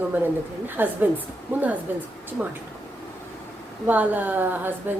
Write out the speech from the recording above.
Women ఎందుకంటే husbands, ముందు husbands గురించి మాట్లాడుకో. వాళ్ళ హస్బెండ్.